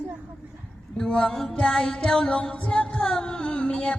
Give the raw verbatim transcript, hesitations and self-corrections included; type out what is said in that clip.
ดวงใจเจ้าหลงเชื่อคำเมีย